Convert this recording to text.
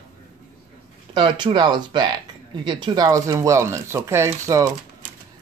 $2 back. You get $2 in wellness, okay? So